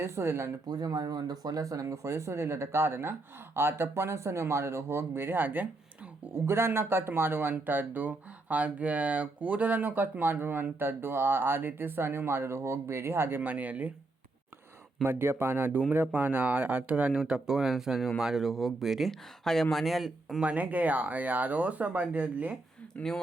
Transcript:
ಫಲಿಸುವುದಿಲ್ಲ. ಅಂದರೆ ಪೂಜೆ ಮಾಡುವ ಒಂದು ಫಲ ಸಹ ನಮಗೆ ಫಲಿಸುವುದಿಲ್ಲದ ಕಾರಣ ಆ ತಪ್ಪನ್ನು ಸಹ ನೀವು ಮಾಡಲು ಹೋಗಬೇಡಿ. ಹಾಗೆ ಉಗುರನ್ನು ಕಟ್ ಮಾಡುವಂಥದ್ದು, ಹಾಗೆ ಕೂದಲನ್ನು ಕಟ್ ಮಾಡುವಂಥದ್ದು, ಆ ರೀತಿ ಸಹ ನೀವು ಮಾಡಲು ಹೋಗಬೇಡಿ. ಹಾಗೆ ಮನೆಯಲ್ಲಿ ಮದ್ಯಪಾನ, ಧೂಮ್ರಪಾನ ಆ ಥರ ನೀವು ತಪ್ಪುಗಳನ್ನು ಸಹ ನೀವು ಮಾಡಲು ಹೋಗಬೇಡಿ. ಹಾಗೆ ಮನೆಗೆ ಯಾರೋ ಸಹ ಬಂದಿರಲಿ ನೀವು.